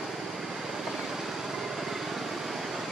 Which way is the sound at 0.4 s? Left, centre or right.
Centre.